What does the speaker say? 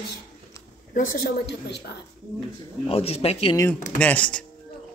And also someone took my spot. Oh, just make you a new nest.